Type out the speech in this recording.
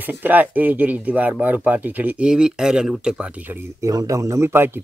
اس طرح اے جیڑھی دیوار ٻاہروں پاتی کھڑی، اے وی ایریاں دے اُتے پاتی کھڑی۔ اے ہݨ تاں ہݨ نویں پاتی۔